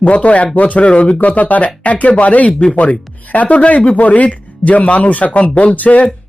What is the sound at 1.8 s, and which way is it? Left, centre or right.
Speech, left.